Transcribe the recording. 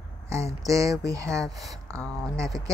And there we have our navigation.